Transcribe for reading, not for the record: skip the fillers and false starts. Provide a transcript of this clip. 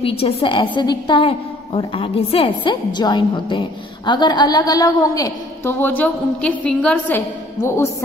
पीछे से ऐसे दिखता है और आगे से ऐसे ज्वाइन होते हैं। अगर अलग अलग होंगे तो वो जो उनके फिंगर्स है वो उस।